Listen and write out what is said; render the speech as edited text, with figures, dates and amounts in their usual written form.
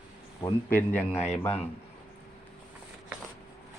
ผลเป็นยังไงบ้าง